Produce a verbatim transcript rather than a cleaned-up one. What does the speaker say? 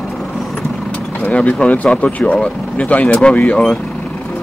Já bych vám něco natočil, ale mě to ani nebaví, ale.